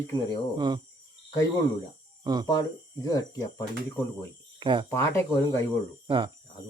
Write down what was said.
ന്നറിയോ? കൈകൊള്ളൂല. അപ്പാട് ഇത് തട്ടി അപ്പാട് ഇതിക്കൊണ്ട് പോയി. പാട്ടൊക്കെ കൈകൊള്ളു. അത്.